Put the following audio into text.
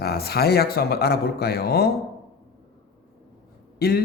자, 4의 약수 한번 알아볼까요? 1,